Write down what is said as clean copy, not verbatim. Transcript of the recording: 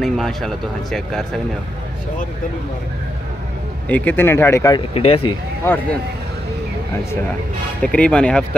नहीं माशाअल्लाह तुसां चेक कर सकदे हो। ये कितने ध्याड़े कढे सी? 8 दिन। अच्छा, तकरीबन हफ्ता।